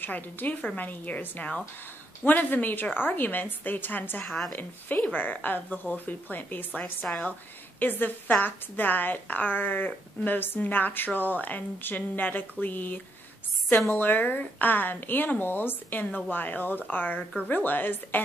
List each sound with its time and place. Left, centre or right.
0.0 s a woman's voice: left